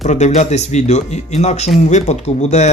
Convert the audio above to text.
Продивлятись відео. Інакшому випадку буде.